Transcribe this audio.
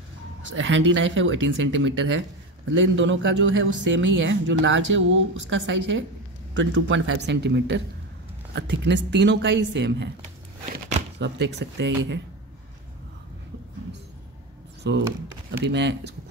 Handy knife है वो 18 centimetre है, मतलब इन दोनों का जो है वो सेम ही है। जो लार्ज है वो उसका साइज है 22.5 सेंटीमीटर और थिकनेस तीनों का ही सेम है। तो आप देख सकते हैं ये है। सो अभी मैं इसको।